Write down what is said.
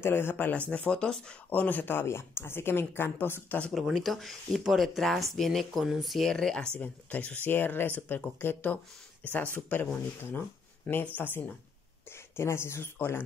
Lo dejo para las de fotos o no sé todavía. Así que me encantó, está súper bonito. Y por detrás viene con un cierre, así ven, trae su cierre, súper coqueto. Está súper bonito, ¿no? Me fascinó. Tiene así sus.